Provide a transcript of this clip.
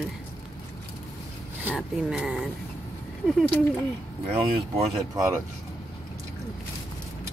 Happy man. We don't use Boar's Head products.